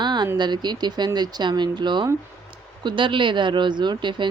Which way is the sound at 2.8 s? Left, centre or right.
Right.